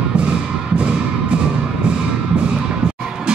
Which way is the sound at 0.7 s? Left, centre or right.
Centre.